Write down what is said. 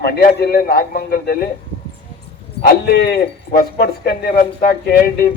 ಮಂಡ್ಯ ಜಿಲ್ಲೆ ನಾಗಮಂಗಲದಲ್ಲಿ ಅಲ್ಲಿ ವಶಪಡಿಸ್ಕೊಂಡಿರಂತ KIADB.